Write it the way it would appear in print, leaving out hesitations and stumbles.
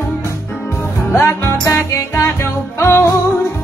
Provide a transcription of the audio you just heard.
Like my back ain't got no bone.